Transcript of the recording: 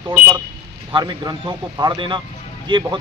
तोड़कर धार्मिक ग्रंथों को फाड़ देना, ये बहुत।